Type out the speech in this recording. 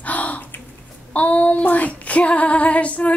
Oh my gosh, look